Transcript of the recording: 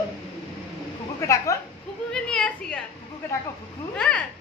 খুকুকে ডাকো, খুকুকে নিয়ে আসি গা। খুকুকে ডাকো, খুকু। হ্যাঁ।